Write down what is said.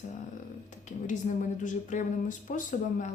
Такими різними не дуже приємними способами.